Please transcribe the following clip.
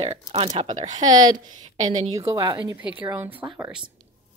on top of their head, and then you go out and you pick your own flowers.